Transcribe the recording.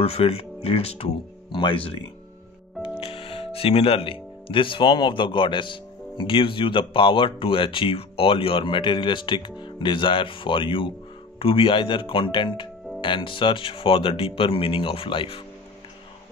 Fulfilled leads to misery. Similarly, this form of the goddess gives you the power to achieve all your materialistic desire for you to be either content and search for the deeper meaning of life.